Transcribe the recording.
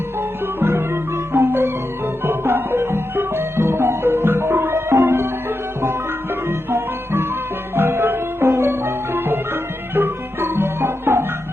(no speech)